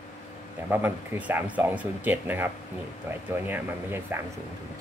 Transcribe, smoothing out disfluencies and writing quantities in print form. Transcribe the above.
แต่ว่ามันคือ 3207 นะครับ นี่ตัวเนี้ยมันไม่ใช่